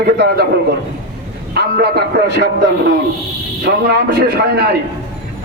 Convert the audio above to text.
তারা দখল করবে। আমরা আপনারা সাবধান হন, সংগ্রাম শেষ হয় নাই।